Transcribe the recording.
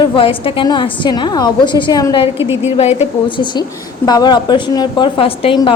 ভয়েসটা কেন আসছে না। অবশেষে আমরা আর কি দিদির বাড়িতে পৌঁছেছি। বাবার অপারেশনের পর ফার্স্ট টাইম।